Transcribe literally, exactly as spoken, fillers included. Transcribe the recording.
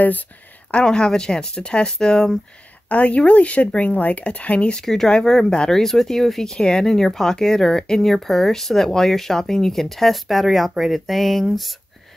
I don't have a chance to test them. Uh, you really should bring like a tiny screwdriver and batteries with you if you can, in your pocket or in your purse, so that while you're shopping you can test battery operated things.